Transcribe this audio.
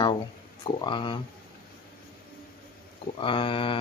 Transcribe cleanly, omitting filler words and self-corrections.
Của.